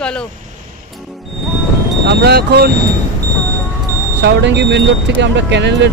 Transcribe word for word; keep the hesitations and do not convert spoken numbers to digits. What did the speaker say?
চলো। আমরা এখন সাহুডাঙ্গি মেন রোড থেকে আমরা ক্যানেলের।